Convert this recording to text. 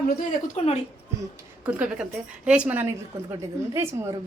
ಮೃದು ಇದೆ, ಕುತ್ಕೊಂಡು ನೋಡಿ. ಕುಂತ್ಕೋಬೇಕಂತೆ. ರೇಷ್ಮಾ, ನಾನು ಇಲ್ಲಿ ಕುಂತ್ಕೊಂಡಿದ್ದೀನಿ. ರೇಷ್ಮಾ ಅವರು.